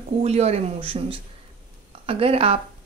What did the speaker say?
Cool your emotions. अगर आप